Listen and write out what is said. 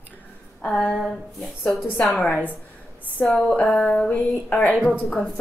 So to summarize, we are able to confirm.